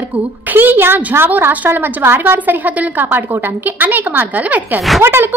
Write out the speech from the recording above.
వరకు ఖీ, యాన్, జావో రాష్ట్రాల మధ్య వారి వారి సరిహద్దులను కాపాడుకోవడానికి అనేక మార్గాలు వెతికారు. కోటలకు